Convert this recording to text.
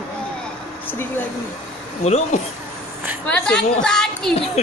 Sedikit lagi. Mulutmu. Mataku sakit.